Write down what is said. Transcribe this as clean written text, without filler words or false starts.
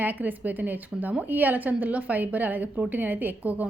Snack recipe అయితే నేర్చుకుందాము. ఈ అలసందల్లో ఫైబర్ అలాగే ప్రోటీన్ అనేది ఎక్కువగా.